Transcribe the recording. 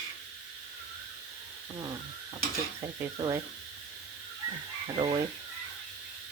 เอาพริกใส่สวยๆ โรย